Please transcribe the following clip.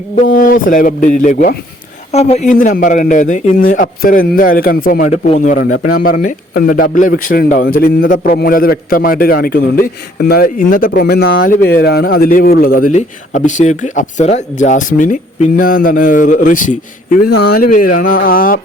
Big boss live അപ്ഡേറ്റിലേക്ക് പോവാം. അപ്പോൾ ഇന്ന് ഞാൻ പറയേണ്ടത്, ഇന്ന് അപ്സര എന്തായാലും കൺഫേം ആയിട്ട് പോകുമെന്ന് പറയുന്നുണ്ട്. അപ്പോൾ ഞാൻ പറഞ്ഞ് എന്താ ഡബിൾ എവിക്ഷൻ ഉണ്ടാവും എന്ന് വെച്ചാൽ ഇന്നത്തെ പ്രൊമോയിൽ അത് വ്യക്തമായിട്ട് കാണിക്കുന്നുണ്ട്. എന്നാൽ ഇന്നത്തെ പ്രൊമോ 4 പേരാണ് അതിലേ ഉള്ളത്. അതിൽ അഭിഷേക്, അപ്സര, ജാസ്മിൻ, പിന്നെ എന്താണ് ഋഷി. ഇവർ 4 പേരാണ് ആ.